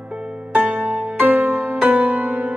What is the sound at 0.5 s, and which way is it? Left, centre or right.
Music, right.